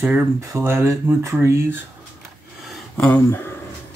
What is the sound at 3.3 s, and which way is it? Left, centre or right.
Speech, left.